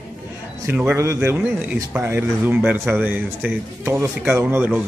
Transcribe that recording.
Sin lugar a dudas, de un Inspire, desde un Versa, de todos y cada uno de los